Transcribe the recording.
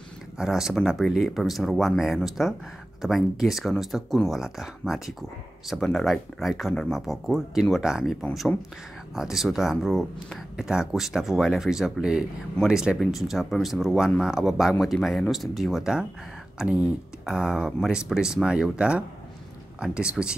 र सबभन्दा पहिले province number 1मा हेर्नुहोस् त, तपाईँ गेस गर्नुहोस् त कुन होला त माथिको सबभन्दा राइट कर्नरमा भएको तिनवटा हामी पाउँछौँ। त्यसो त हाम्रो यता कोशी ताप्पु वाइल्ड लाइफ रिजर्भले मधेसलाई पनि छुन्छ प्रोभिन्स नम्बर 1मा। अब बागमतीमा हेर्नुहोस् दुईवटा, अनि मधेस प्रदेशमा एउटा, अनि त्यसपछि।